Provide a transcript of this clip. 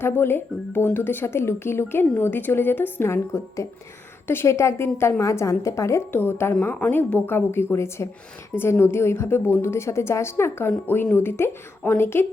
বলে বন্ধুদের সাথে লুকিয়ে লুকিয়ে নদী চলে যেত স্নান করতে। তো সেটা একদিন তার মা জানতে পারে। তো তার মা অনেক বকাবকি করেছে যে নদী ওইভাবে বন্ধুদের সাথে যাস না, কারণ ওই নদীতে অনেকে।